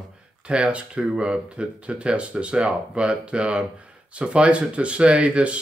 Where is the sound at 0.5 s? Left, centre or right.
Right.